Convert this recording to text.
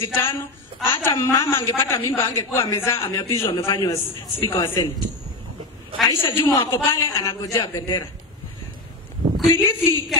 5, hata mama angepata mimba angekuwa amezaa, ameapishwa, amefanywa speaker wa Senate. Aisha Jumwa ako pale anagojea bendera. Kilifi.